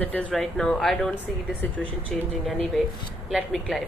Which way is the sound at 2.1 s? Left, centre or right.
Centre.